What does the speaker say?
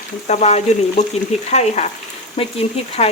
แต่ว่าอยู่นี่บ่กินพริกไทยค่ะ ไม่กินพริกไทย